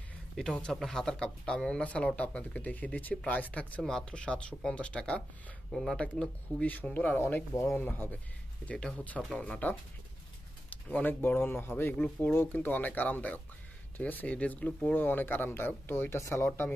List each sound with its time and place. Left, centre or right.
0.4 s speech: centre
3.8 s speech: centre
5.7 s speech: centre
6.7 s speech: left
8.6 s speech: centre; by 16.6 s left